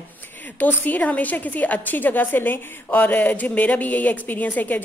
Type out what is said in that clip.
तो सीड हमेशा किसी अच्छी जगह से लें। और जी मेरा भी यही एक्सपीरियंस है कि।